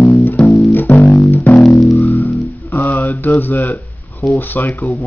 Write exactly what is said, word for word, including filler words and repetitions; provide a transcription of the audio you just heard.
Uh, it does that whole cycle.